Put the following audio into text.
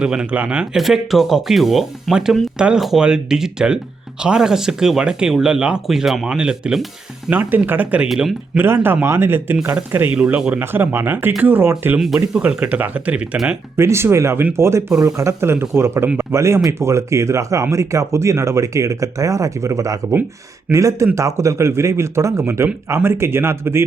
நிறுவனங்களான எஃபெக்டோ கொக்கியோ மற்றும் தல்ஹோல் டிஜிட்டல் ஹாரகஸுக்கு வடக்கே உள்ள லா குஹிரா மாநிலத்திலும் நாட்டின் கடற்கரையிலும் மிராண்டா மாநிலத்தின் கடற்கரையில் உள்ள ஒரு நகரமான கிக்யூரோட்டிலும் வெடிப்புகள் கேட்டதாக தெரிவித்தன. வெனிசுவேலாவின் போதைப்பொருள் கடத்தல் என்று கூறப்படும் வலையமைப்புகளுக்கு எதிராக அமெரிக்கா புதிய நடவடிக்கை எடுக்க தயாராகி வருவதாகவும் நிலத்தின் தாக்குதல்கள் விரைவில் தொடங்கும் என்றும் அமெரிக்க ஜனாதிபதி